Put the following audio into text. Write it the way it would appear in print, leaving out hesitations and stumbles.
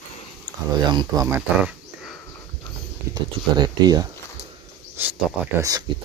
Kalau yang 2 meter kita juga ready ya. Stok ada sekitar.